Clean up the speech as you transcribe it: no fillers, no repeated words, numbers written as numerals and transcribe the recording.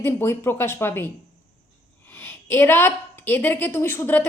একদিন বহিঃপ্রকাশ পাবেই। এদেরকে তুমি শুধরাতে।